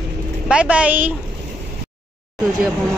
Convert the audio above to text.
Bye bye. तो जी अब हम।